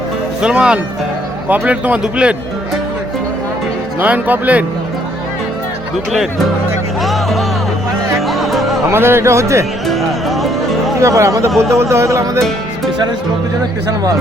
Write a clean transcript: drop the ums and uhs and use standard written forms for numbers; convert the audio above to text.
মুসলমান ক প্লেট তোমার? দু প্লেট। নয়ন ক প্লেট? দু প্লেট। আমাদের এটা হচ্ছে কি ব্যাপার, আমাদের বলতে বলতে হয়ে গেল আমাদের। স্পেশালিস্ট লোকদের জন্য স্পেশাল মাল।